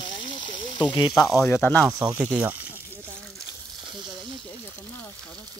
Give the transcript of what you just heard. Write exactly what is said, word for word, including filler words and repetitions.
Tu kia ba ở giờ ta nào số cái gì ạ?